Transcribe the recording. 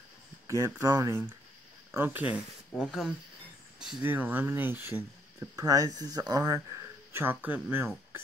Get voting. Okay, welcome to the elimination. The prizes are chocolate milk.